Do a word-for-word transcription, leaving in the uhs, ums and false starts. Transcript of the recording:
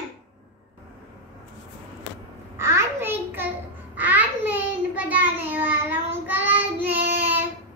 आज मैं कल, आज मैं बताने वाला हूँ कलर नेम।